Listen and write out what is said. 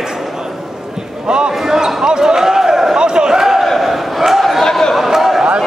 Auf! Aufstoßen! Aufstoßen!